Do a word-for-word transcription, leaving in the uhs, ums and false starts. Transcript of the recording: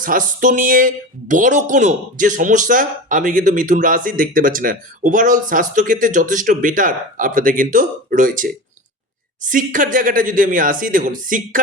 স্বাস্থ্য নিয়ে বড় কোনো যে সমস্যা আমি কিন্তু মিথুন রাশি দেখতে পাচ্ছি না। ওভারঅল স্বাস্থ্যক্ষেত্রে যথেষ্ট বেটার আপনাদের কিন্তু রয়েছে। শিক্ষার জায়গাটা যদি আমি আসি, দেখুন শিক্ষা।